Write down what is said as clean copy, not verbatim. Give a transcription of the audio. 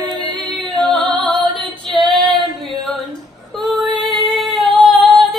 We are the champions. We are.